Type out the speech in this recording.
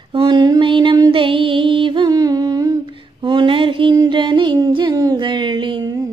உண்மை நம் தெய்வம் உணர்கின்ற நெஞ்சங்களின்.